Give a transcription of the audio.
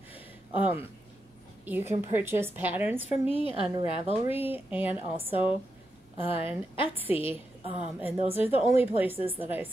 You can purchase patterns from me on Ravelry and also on Etsy. And those are the only places that I